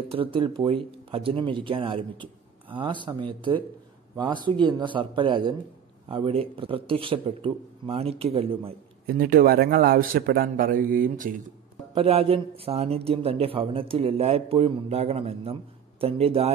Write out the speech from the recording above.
ക്ഷേത്രത്തിൽ പോയി ഭജനമിരിക്കാൻ ആരംഭിച്ചു. ആ സമയത്ത് വാസുകി എന്ന സർപ്പരാജൻ അവിടെ പ്രത്യക്ഷപ്പെട്ടു മാണിക്യക്കല്ലുമായി. എന്നിട്ട് വരങ്ങൾ ആവശ്യപ്പെടാൻ പറയുകയും ചെയ്തു. സർപ്പരാജൻ സാന്നിധ്യം തന്റെ ഭവനത്തിൽ എല്ലായ്പ്പോഴും ഉണ്ടാകണമെന്നും തന്റെ